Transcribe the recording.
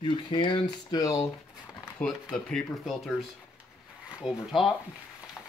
You can still put the paper filters over top.